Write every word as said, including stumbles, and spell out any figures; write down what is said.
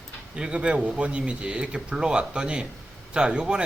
일 급의 오 번 이미지 이렇게 불러왔더니, 자, 요번에.